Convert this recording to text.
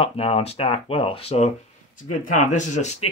Up now and stack well. So it's a good time. This is a